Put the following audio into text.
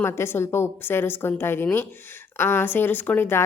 ಮತ್ತು ಸ್ವಲ್ಪ ಉಪ್ಪು ಸೇರಿಸ್ಕೊತಾ ಇದ್ದೀನಿ. ಸೇರಿಸ್ಕೊಂಡಿದ್ದಾದ.